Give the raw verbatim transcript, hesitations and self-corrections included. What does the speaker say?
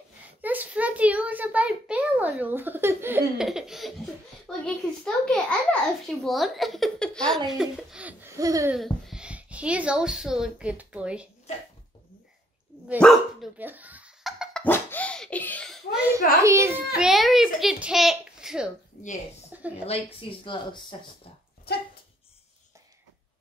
This video is about Bella though. Well, you can still get in it if you want. Hello. He's also a good boy. But no, Bella. What are you barking He's very protective. Yes, he likes his little sister. Sit.